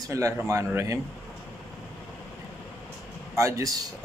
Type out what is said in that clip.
बिस्मिल्लाहिर्रहमानिर्रहीम। आज जिस